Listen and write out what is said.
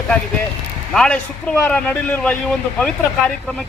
ಆಗಿದೆ. ನಾಳೆ ಶುಕ್ರವಾರ ನಡೆಯಲಿರುವ ಈ ಒಂದು ಪವಿತ್ರ ಕಾರ್ಯಕ್ರಮಕ್ಕೆ.